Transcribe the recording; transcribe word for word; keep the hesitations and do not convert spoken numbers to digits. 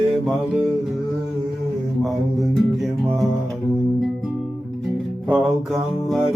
Cemalım, aldın cemalım. Balkanlar.